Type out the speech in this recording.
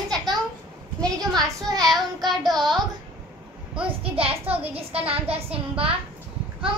चाहता हूँ मेरी जो मासू है उनका डॉग, उसकी डेथ हो गई जिसका नाम था सिम्बा। हम।